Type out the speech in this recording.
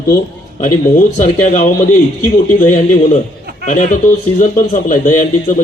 आणि महूद सारख्या गावामध्ये इतकी मोठी दहीहंडी होणं, आणि आता तो सीझन पण संपलाय दहीहंडीचं.